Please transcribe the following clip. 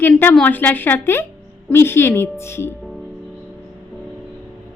চিকেনটা মশলার সাথে মিশিয়ে নিচ্ছি।